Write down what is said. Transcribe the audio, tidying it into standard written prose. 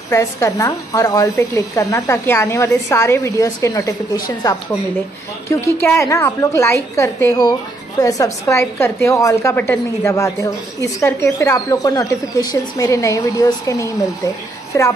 Press करना और all पे क्लिक करना, ताकि आने वाले सारे वीडियोस के नोटिफिकेशंस आपको मिले। क्योंकि क्या है ना, आप लोग लाइक करते हो, सब्सक्राइब करते हो, ऑल का बटन नहीं दबाते हो, इस करके फिर आप लोग को नोटिफिकेशंस मेरे नए वीडियोस के नहीं मिलते। फिर आप।